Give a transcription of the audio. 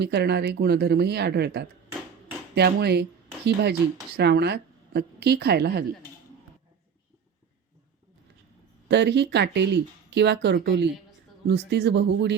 करणारे गुणधर्मही आढळतात. त्यामुळे ही भाजी श्रावणात नक्की खायला हवी. तर ही काटेली किंवा करटोली नुसतीच बहुगुणी.